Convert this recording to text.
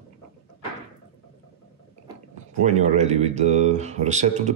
When you're ready with the reset of the